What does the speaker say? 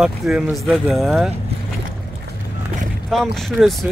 Baktığımızda da tam şurası.